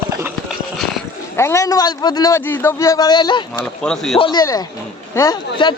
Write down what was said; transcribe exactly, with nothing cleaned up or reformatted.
എങ്ങനെയുണ്ട് മലപ്പുറത്തിനെ പറ്റി തൊപ്പി പറയല്ലേ? മലപ്പുറം. പൊള്ളിയല്ലേ? ഏ?